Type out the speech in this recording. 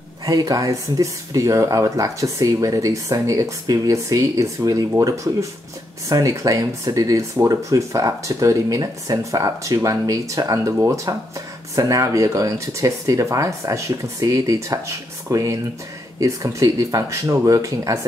Hey guys, in this video I would like to see whether the Sony Xperia Z is really waterproof. Sony claims that it is waterproof for up to 30 minutes and for up to 1 meter underwater. So now we are going to test the device. As you can see, the touch screen is completely functional, working as